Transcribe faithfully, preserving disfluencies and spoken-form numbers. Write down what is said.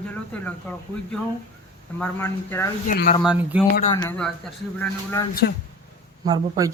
ગયેલો હતો એટલે થોડો સુઈ ગયો હું. મારા માની અત્યારે આવી ગયા ને મારા માની ઘેવડા ને તો અત્યારે સીપડાને ઉલાલ છે. મારા પપ્પા.